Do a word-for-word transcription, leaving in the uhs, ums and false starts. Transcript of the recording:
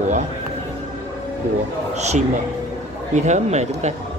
Của của Shimmer. Vì thế mà chúng ta.